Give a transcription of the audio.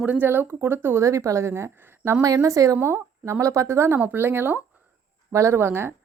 முடிஞ்ச அளவுக்கு கொடுத்து உதவி பழகுங்க. நம்ம என்ன செய்கிறோமோ நம்மளை பார்த்து தான் நம்ம பிள்ளைங்களும் வளருவாங்க.